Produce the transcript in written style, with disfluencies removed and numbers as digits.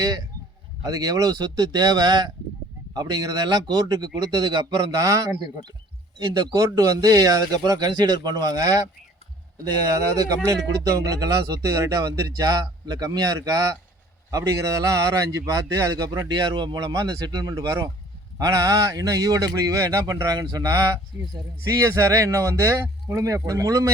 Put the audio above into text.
அதுக்கு எவ்வளவு சொத்து தேவை அப்படிங்கிறதெல்லாம் கோர்ட்டுக்கு கொடுத்ததுக்கு அப்புறம் தான் இந்த கோர்ட்டு வந்து அதுக்கப்புறம் கன்சிடர் பண்ணுவாங்க. இந்த அதாவது கம்ப்ளைண்ட் கொடுத்தவங்களுக்கெல்லாம் சொத்து கரெக்டாக வந்துருச்சா இல்லை கம்மியாக இருக்கா அப்படிங்கிறதெல்லாம் ஆராய்ஞ்சு பார்த்து அதுக்கப்புறம் டிஆர்ஓ மூலமாக அந்த செட்டில்மெண்ட் வரும். ஆனால் இன்னும் இஓடபிள்யூ என்ன பண்ணுறாங்கன்னு சொன்னால் சிஎஸ்ஆரே இன்னும் வந்து முழுமையாக முழுமையாக.